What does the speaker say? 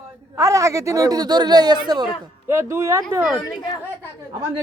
আরে আগের দিন ওইটি তো দড়ি লয়ে এসছে বড় তো। এ দুই হাত দে।